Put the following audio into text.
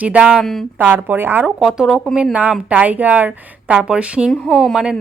Zidane, তারপরে আরও কত রকমের নাম, টাইগার, তারপরে সিংহ, মানে।